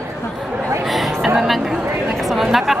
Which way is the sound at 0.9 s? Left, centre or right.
Centre.